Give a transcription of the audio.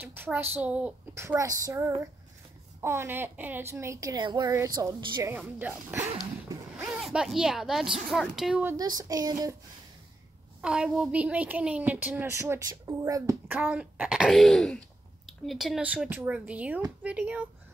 Depressor on it, and it's making it where it's all jammed up. But yeah, that's part two of this, and I will be making a Nintendo Switch Nintendo Switch review video.